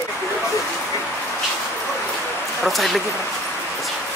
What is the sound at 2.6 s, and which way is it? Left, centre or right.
Speech, centre.